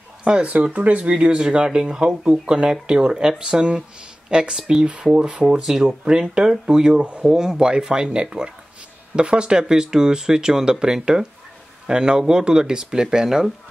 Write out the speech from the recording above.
Hi, so today's video is regarding how to connect your Epson XP440 printer to your home Wi-Fi network. The first step is to switch on the printer and now go to the display panel.